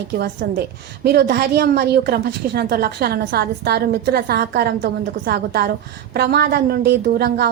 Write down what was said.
వస్తుంది. మీరు ధైర్యం మరియు క్రమశిక్షణతో లక్ష్యాలను సాధిస్తారు. మిత్రుల సహకారంతో ముందుకు సాగుతారు. ప్రమాదం నుండి దూరంగా.